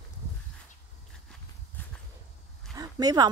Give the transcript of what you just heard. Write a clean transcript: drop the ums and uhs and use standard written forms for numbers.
Mỹ phẩm.